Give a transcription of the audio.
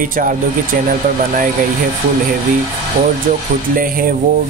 4-2 की चैनल पर बनाई गई है, फुल हैवी। और जो खुटले हैं वो।